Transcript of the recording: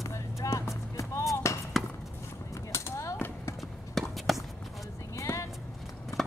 Let it drop. That's a good ball. Way to get low. Closing in.